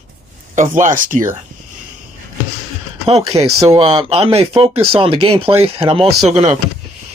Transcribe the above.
of last year. Okay, so I may focus on the gameplay, and I'm also going to